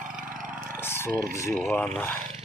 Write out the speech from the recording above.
Сорт Зюгана.